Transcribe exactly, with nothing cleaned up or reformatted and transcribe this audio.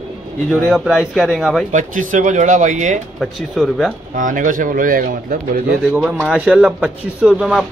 ये जोड़े का प्राइस क्या रहेगा भाई? पच्चीस सौ का जोड़ा भाई ये। पच्चीस सौ रुपया। हाँ, नेगोशिएबल हो जाएगा मतलब बोले तो। ये देखो भाई माशाल्लाह पच्चीस सौ रुपये में।